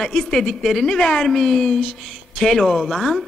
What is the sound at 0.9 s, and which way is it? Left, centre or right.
Speech, centre.